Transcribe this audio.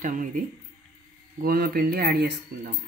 ఇది గోధుమ పిండి యాడ్ చేసుకుందాం.